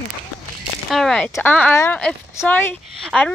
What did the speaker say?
All right. Sorry, I don't.